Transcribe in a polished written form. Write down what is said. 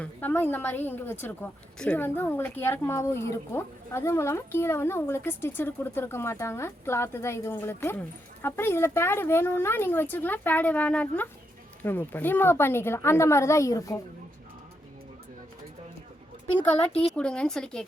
நம்ம இந்த மாதிரி இங்கே வச்சுருக்கோம். இது வந்து உங்களுக்கு இறக்கமாகவும் இருக்கும். அதுவும் இல்லாமல் கீழே வந்து உங்களுக்கு ஸ்டிச்சர் கொடுத்துருக்க மாட்டாங்க, கிளாத்து தான் இது உங்களுக்கு. அப்புறம் இதில் பேடு வேணும்னா நீங்கள் வச்சுக்கலாம், பேடு வேணாட்டினா ரிமூவ் பண்ணி ரிமூவ் பண்ணிக்கலாம். அந்த மாதிரி தான் இருக்கும். Pink colour tea கொடுங்கன்னு சொல்லி.